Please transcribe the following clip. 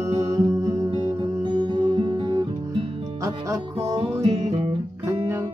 At ako'y kanyang.